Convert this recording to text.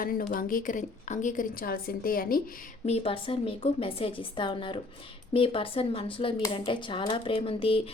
నువ్వు అంగీకరించాల్సిందే అని మీ పర్సన్ మీకు మెసేజ్ ఇస్తూ ఉన్నారు. మీ పర్సన్ మనసులో మీరంటే చాలా ప్రేమ ఉంది.